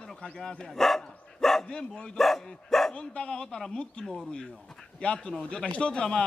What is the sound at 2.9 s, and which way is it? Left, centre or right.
A man's voice, centre.